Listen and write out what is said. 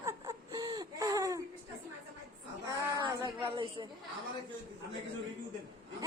হ্যাঁ, যাক, ভালো হয়েছে। আপনি কিছু রিভিউ দেন।